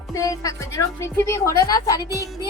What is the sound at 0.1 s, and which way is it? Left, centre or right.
Speech, centre.